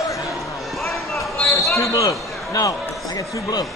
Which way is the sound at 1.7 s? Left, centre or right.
Left.